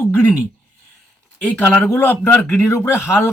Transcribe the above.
গ্রিনি। এই কালারগুলো আপনার গ্রিনের উপরে হালকা।